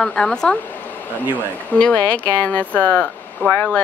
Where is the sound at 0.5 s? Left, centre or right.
Left.